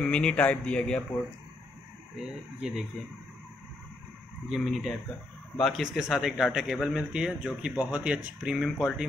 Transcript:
Mini type दिया गया port, ये देखिए ये मिनी टाइप का। बाकी इसके साथ एक डाटा केबल मिलती है जो कि बहुत ही अच्छी प्रीमियम क्वालिटी।